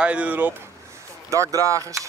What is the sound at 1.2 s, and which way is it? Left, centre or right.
Speech, right.